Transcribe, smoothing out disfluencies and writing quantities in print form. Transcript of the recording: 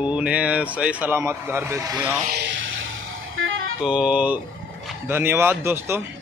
उन्हें सही सलामत घर भेज दिया हूँ। तो धन्यवाद दोस्तों।